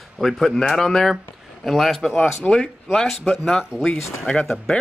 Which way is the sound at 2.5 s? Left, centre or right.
Centre.